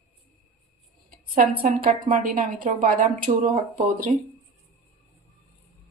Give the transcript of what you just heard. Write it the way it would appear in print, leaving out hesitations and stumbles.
ಸಣ್ಣ ಸಣ್ಣ ಕಟ್ ಮಾಡಿ ನಾವು ಇದ್ರೊಳಗೆ ಬಾದಾಮ್ ಚೂರು ಹಾಕ್ಬೋದು ರೀ.